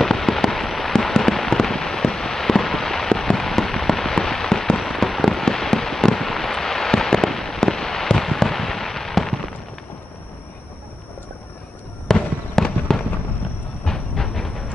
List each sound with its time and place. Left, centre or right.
0.0 s fireworks: centre
0.9 s a sound: centre
12.1 s fireworks: centre
13.8 s train: centre